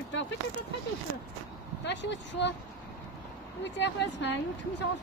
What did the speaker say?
这回这他就是，咱小区说有建环村，有城乡。